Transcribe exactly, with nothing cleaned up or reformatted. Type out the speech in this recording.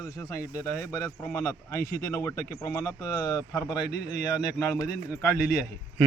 जसं सांगितलेलं आहे, बऱ्याच प्रमाणात ऐंशी ते नव्वद टक्के प्रमाणात farmer I D या नेकनाळमध्ये काढलेली आहे.